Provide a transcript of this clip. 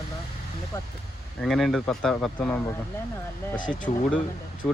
ഇന്ന് 10. എങ്ങനെയുണ്ട് 10 നോമ്പൊക്കെ? പക്ഷെ ചൂട്.